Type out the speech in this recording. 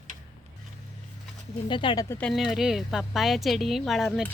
ഇതിന്റെ തടത്തിൽ തന്നെ ഒരു പപ്പായ ചെടി വളർന്നിട്ട്.